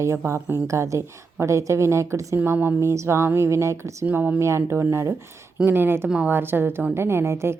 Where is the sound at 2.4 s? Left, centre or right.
Right.